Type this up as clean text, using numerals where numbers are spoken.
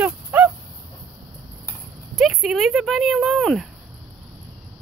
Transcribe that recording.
Oh! Dixie, leave the bunny alone.